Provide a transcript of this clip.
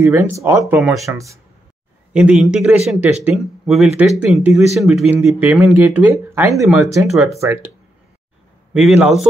Events or promotions. In the integration testing, we will test the integration between the payment gateway and the merchant website. We will also